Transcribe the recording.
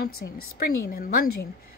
Bouncing, springing, and lunging.